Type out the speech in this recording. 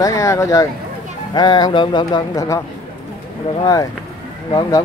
Đấy nha, coi chừng. Ê, không được, không được, không được, không được con. Không được con ơi. Không được, không được.